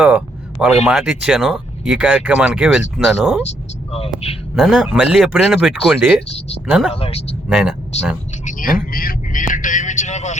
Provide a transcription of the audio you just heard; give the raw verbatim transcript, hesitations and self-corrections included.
వాళ్ళకి మాట ఇచ్చాను, ఈ కార్యక్రమానికి వెళ్తున్నాను నాన్న. మళ్ళీ ఎప్పుడైనా పెట్టుకోండి నాన్న. నాయనా నాన్న. మీరు మీరు టైం ఇచ్చినా.